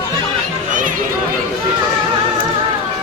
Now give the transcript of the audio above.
আরোগ্য দেবতার কাছে প্রার্থনা জানাই।